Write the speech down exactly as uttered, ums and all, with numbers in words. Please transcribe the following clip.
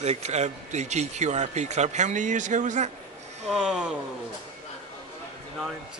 The, uh, the G Q R P Club. How many years ago was that? Oh,